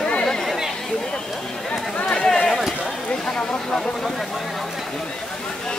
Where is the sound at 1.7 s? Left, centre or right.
Left.